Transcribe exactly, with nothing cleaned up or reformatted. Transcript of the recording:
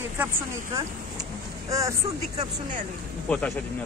Căpșunică, suc de căpșunele. Nu pot așa dimineața.